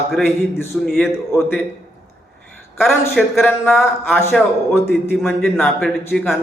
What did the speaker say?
आग्रही दिसून येत होते, कारण शेतकऱ्यांना आशा होती ती म्हणजे नाफेडची कांदा.